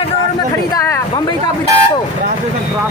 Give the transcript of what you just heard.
करोड़ में खरीदा है बम्बई का विधायक को।